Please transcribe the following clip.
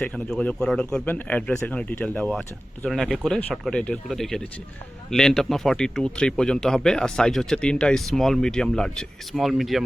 এখানে যোগাযোগ করে অর্ডার করবেন। অ্যাড্রেস এখানে ডিটেল দেওয়া আছে। তো চলুন এক এক করে শর্টকাটে অ্যাড্রেসগুলো দেখিয়ে দিচ্ছি। লেন্থ আপনার 42-3 পর্যন্ত হবে, আর সাইজ হচ্ছে তিনটা, small, medium, large. Small, medium.